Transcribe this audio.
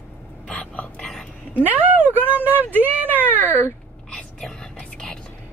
Bubble gum. No, we're going home to have dinner. I still want biscotti.